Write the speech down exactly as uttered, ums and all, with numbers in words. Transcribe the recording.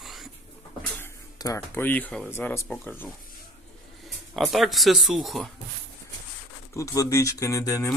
Так, поїхали, зараз покажу. А так все сухо. Тут водички ніде немає.